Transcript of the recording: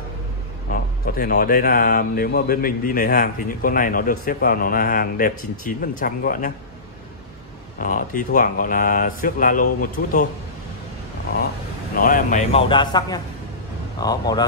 Đó, có thể nói đây là nếu mà bên mình đi lấy hàng thì những con này nó được xếp vào nó là hàng đẹp 99% các bạn nhé. Đó, thi thoảng gọi là xước lalo một chút thôi. Đó, nó là máy màu đa sắc nhá. Đó, màu đa.